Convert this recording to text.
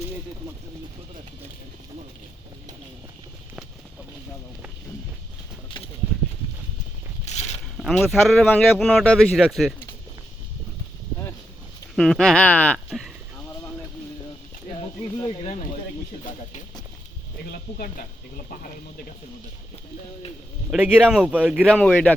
আমাকে স্যারের বাঙ্গায় 15টা বেশি রাখছে। এগুলা পোকার ডাক, এগুলো পাহাড়ের মধ্যে গাছের মধ্যে থাকে। ওটা গ্রামও এটা।